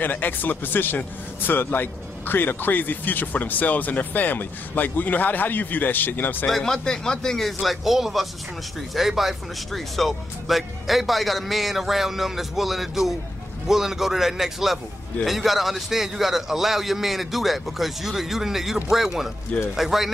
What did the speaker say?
In an excellent position to like create a crazy future for themselves and their family. Like, you know, how do you view that shit? You know what I'm saying? Like my thing is like all of us is from the streets. Everybody from the streets. So like everybody got a man around them that's willing to go to that next level. Yeah. And you gotta understand, you gotta allow your man to do that because you the breadwinner. Yeah. Like right